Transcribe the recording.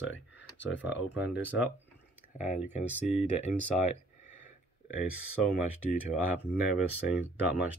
So if I open this up, and you can see the inside is so much detail. I have never seen that much.